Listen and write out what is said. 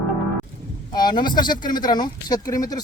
नमस्कार शेतकरी मित्रांनो, शेतकरी मित्र.